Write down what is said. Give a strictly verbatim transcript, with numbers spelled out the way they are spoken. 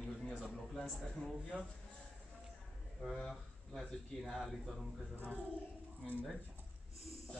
Hogy mi az a blokklánc technológia. Lehet, hogy kéne állítanunk ezen a... Mindegy.